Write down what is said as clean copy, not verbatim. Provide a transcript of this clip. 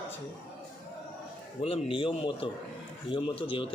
বললাম নিয়ম মতো যেহেতু।